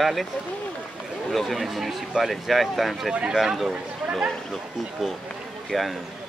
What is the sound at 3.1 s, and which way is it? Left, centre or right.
Speech, right.